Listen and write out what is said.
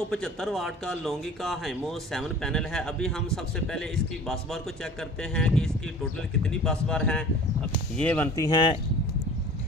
75 वाट का लोंगी का हैमो 7 पैनल है। अभी हम सबसे पहले इसकी बस बार को चेक करते हैं कि इसकी टोटल कितनी बस बार हैं। ये बनती हैं।